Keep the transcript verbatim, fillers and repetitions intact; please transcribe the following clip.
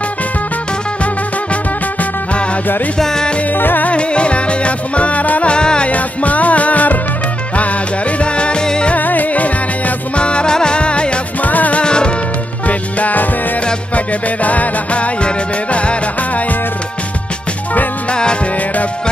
هاجر ثاني يا هلال يا سمار لا يا سمار، هاجر ثاني يا هلال يا سمار لا يا سمار، بالله ترفق بذا الحاير بذا الحاير، بالله ترفق.